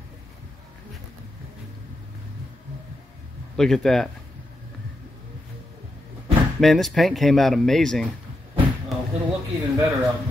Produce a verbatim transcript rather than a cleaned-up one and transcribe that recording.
Look at that. Man, this paint came out amazing. Well, it'll look even better out.